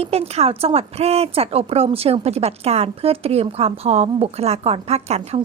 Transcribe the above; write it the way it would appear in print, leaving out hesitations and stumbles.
เป็นข่าวจังหวัดแพร่จัดอบรมเชิงปฏิบัติการเพื่อเตรียมความพร้อมบุคลากรภาคการท่อง